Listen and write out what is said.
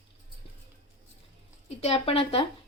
इथे आपण आता